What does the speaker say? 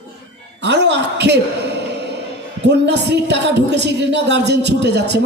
আরও আক্ষেপ, কন্যাশ্রীর টাকা ঢুকেছে কিনা গার্জেন ছুটে যাচ্ছে।